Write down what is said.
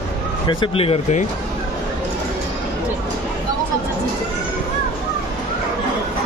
कैसे प्ले करते हैं?